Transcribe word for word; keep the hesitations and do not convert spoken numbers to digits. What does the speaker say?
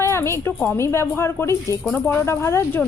আমি একটু কমই ব্যবহার করি যে কোনো পরোটা ভাজার জন্য।